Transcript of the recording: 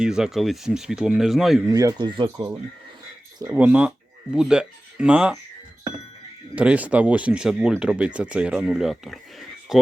Її закалить цим світлом не знаю, ну якось закалимо. Це вона буде на 380 вольт робиться цей гранулятор.